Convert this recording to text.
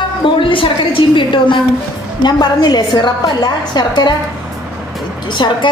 മുകളിൽ ശർക്കര ചീമ്പി ഇട്ടു. ഞാൻ പറഞ്ഞില്ലേ, സിറപ്പല്ല, ശർക്കര.